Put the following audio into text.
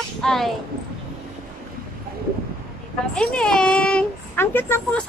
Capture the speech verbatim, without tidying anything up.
Ay. Diba, Miming? Ang cute ng pusa.